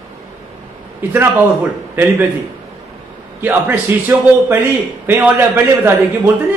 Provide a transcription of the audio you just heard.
इतना powerful telepathy कि अपने शिष्यों को पहले कहीं और पहले बता दे कि बोलते नहीं।